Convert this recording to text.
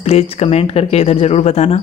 Please comment करके इधर ज़रूर बताना।